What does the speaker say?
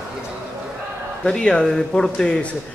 Secretaría de Deportes.